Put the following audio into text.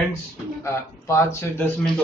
Friends 5 से 10 minute.